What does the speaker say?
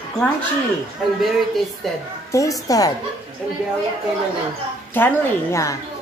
Crunchy. And very tasted. Tasted. And very creamy. Creamy, yeah.